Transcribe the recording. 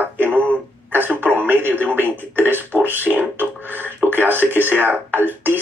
en casi un promedio de un 23%, lo que hace que sea altísimo.